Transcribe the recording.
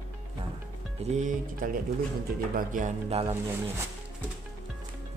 Nah, jadi kita lihat dulu untuk di bagian dalamnya nih.